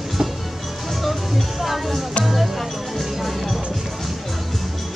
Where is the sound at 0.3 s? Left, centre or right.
Centre.